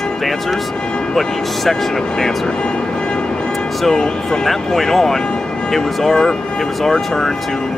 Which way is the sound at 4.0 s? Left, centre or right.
Centre.